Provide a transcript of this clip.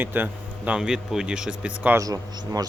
Дам відповіді, щось підскажу, може.